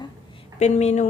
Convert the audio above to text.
เป็นเมนู